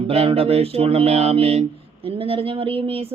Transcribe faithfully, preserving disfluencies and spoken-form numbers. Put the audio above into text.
തമ്പുരാനോട് അപേക്ഷിച്ചുകൊള്ളണമേ. ആമേൻ. നന്മ നിറഞ്ഞ മറിയമേ.